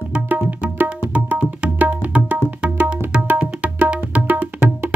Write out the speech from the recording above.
(no speech)